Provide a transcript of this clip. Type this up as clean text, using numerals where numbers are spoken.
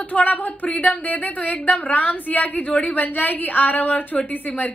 तो थोड़ा बहुत फ्रीडम दे दे तो एकदम राम सिया की जोड़ी बन जाएगी आरव और छोटी सिमर।